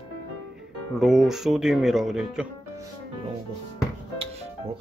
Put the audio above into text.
Low sodium이라고 되어 있죠. 이런 거. 뭐.